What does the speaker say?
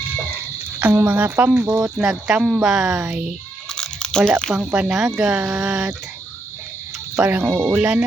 Ang mga pambot nagtambay. Wala pang panagat. Parang uulan na.